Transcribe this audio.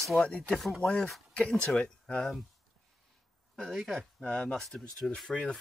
Slightly different way of getting to it. But there you go. That's the difference between the free and the